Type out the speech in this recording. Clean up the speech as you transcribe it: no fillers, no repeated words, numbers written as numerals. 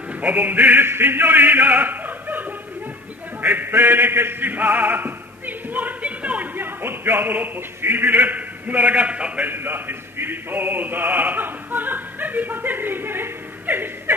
Oh, buondì, signorina! Ebbene, che si fa? Si muor di noia! Oh, diavolo, possibile? Una ragazza bella e spiritosa! Ah, mi fate ridere! Che mistero!